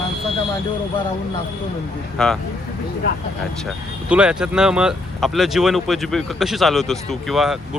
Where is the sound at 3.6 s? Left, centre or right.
Centre.